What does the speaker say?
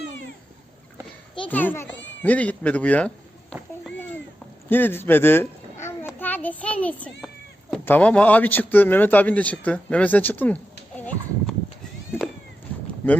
Gidemedim. Nereye gitmedi bu ya? Nereye gitmedi? Ama tabii sen için. Tamam abi çıktı. Mehmet abin de çıktı. Mehmet sen çıktın mı? Evet. Mehmet.